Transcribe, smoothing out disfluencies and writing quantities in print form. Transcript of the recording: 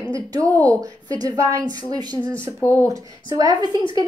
The door for divine solutions and support. So everything's going